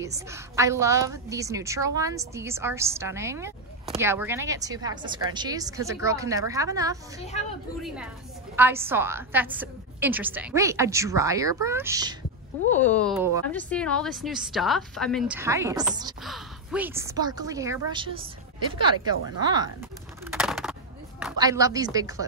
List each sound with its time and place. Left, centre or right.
0.0 s a woman's voice: centre
7.2 s speech: centre
7.8 s a woman's voice: centre
12.7 s a woman's voice: centre
20.2 s a sound: centre
21.2 s a woman's voice: centre